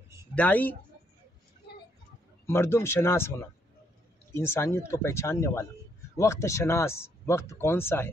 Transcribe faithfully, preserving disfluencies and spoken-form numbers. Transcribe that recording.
दाई मर्दुम शनास होना, इंसानियत को पहचानने वाला, वक्त शनास, वक्त कौन सा है।